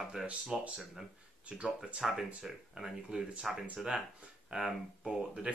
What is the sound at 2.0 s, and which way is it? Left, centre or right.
Speech, centre.